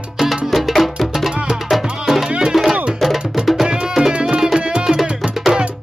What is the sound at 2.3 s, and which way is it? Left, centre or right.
Music, right.